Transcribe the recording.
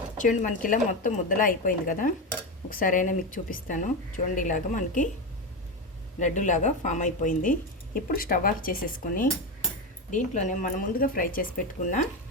చూడండి, మనకి ఇలా మొత్తం ముద్దలా అయిపోయింది కదా. ఒకసారి అయినా మీకు చూపిస్తాను. చూడండి, ఇలాగ మనకి లడ్డూలాగా ఫామ్ అయిపోయింది. ఇప్పుడు స్టవ్ ఆఫ్ చేసేసుకొని దీంట్లోనే మనం ముందుగా ఫ్రై చేసి పెట్టుకున్న